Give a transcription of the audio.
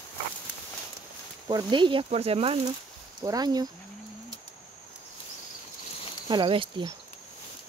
Por días, por semanas, por años. A la bestia.